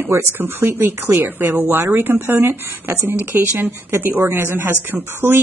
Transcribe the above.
Where it's completely clear. If we have a watery component, that's an indication that the organism has complete